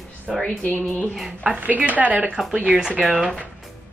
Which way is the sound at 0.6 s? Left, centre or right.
Left.